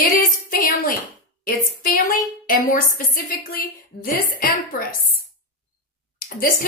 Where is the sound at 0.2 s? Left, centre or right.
Left.